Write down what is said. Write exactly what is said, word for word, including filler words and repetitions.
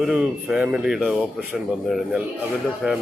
ഒരു ഫാമിലിയുടെ ഓപ്പറേഷൻ വന്നു കഴിഞ്ഞാൽ അവരുടെ ഫാമിലി.